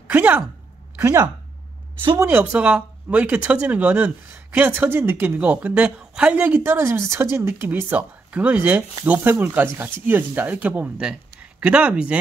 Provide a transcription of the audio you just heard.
그냥 수분이 없어가 뭐 이렇게 처지는 거는 그냥 처진 느낌이고, 근데 활력이 떨어지면서 처진 느낌이 있어. 그건 이제 노폐물까지 같이 이어진다. 이렇게 보면 돼. 그 다음 이제.